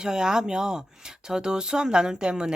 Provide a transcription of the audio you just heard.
하며 저도 수업 나눔 때문에.